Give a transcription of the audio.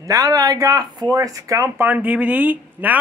Now that I got Forrest Gump on DVD, now